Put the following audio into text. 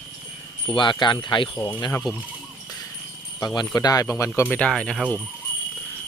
เพราะว่าการขายของนะครับผม บางวันก็ได้บางวันก็ไม่ได้นะครับผม